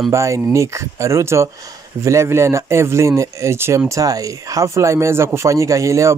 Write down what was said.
Ambaye ni Nick Ruto, vilevile na Evelyn Chemtai. Hafla imeweza kufanyika hii leo.